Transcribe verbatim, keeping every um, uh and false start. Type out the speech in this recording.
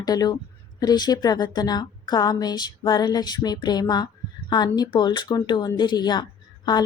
మాటలు, రిషి ప్రవర్తన, కామేష్, వరలక్ష్మి ప్రేమ అన్నీ పోల్చుకుంటూ ఉంది రియా.